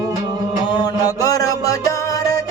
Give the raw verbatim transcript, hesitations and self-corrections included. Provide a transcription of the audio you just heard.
નગર બજાર.